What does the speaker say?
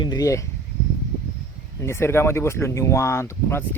Greenery आहे. निसर्गामध्ये बसलो निवांत, कुणाचं.